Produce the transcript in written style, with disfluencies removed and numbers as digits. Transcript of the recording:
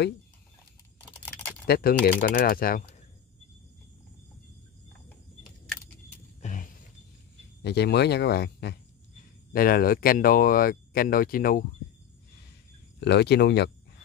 Test thử nghiệm coi nó ra sao. Này, chai mới nha các bạn. Này. Đây là lưỡi Kendo Chinu, lưỡi Chinu Nhật.